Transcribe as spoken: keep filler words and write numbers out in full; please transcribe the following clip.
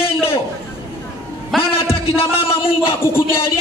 Maana hata kina mama Mungu akukujalia.